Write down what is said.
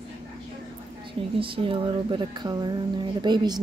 So you can see a little bit of color on there. The baby's